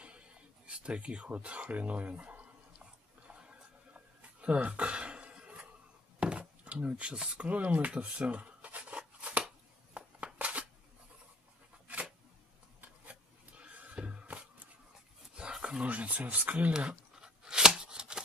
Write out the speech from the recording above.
Из таких вот хреновин. Так. Ну, сейчас вскроем это все. Так, ножницами вскрыли.